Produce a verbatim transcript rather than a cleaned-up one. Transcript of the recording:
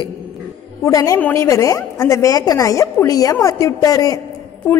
உடனே முனிவர் அந்த வேட்டை நாயை புலியா மாத்தி விட்டாரு. புலி.